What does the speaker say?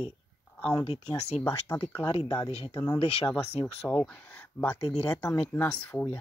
Onde tinha assim bastante claridade, gente. Eu não deixava assim o sol bater diretamente nas folhas.